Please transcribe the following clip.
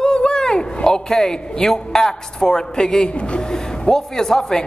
Away! Okay, you asked for it, Piggy. Wolfie is huffing.